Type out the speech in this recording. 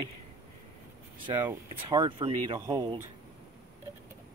So it's hard for me to hold.